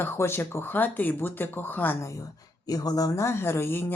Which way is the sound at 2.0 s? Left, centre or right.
Left.